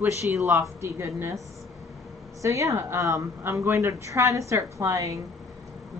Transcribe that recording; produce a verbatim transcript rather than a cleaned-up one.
Squishy, lofty goodness. So yeah, um, I'm going to try to start plying.